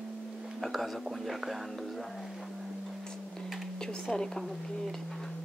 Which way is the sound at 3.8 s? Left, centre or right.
Centre.